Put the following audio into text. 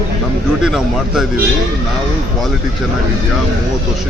ನಮ್ಮ ಡ್ಯೂಟಿ ನಾವು ಮಾಡ್ತಾ ಇದ್ದೀವಿ. ನಾವು ಕ್ವಾಲಿಟಿ ಚೆನ್ನಾಗಿದೆಯಾ, 30 ವರ್ಷ.